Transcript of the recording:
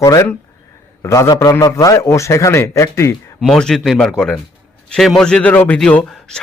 করেন রাজা প্রাণনাথ রায় ও সেখানে একটি মসজিদ নির্মাণ করেন। সেই মসজিদেরও ভিডিও।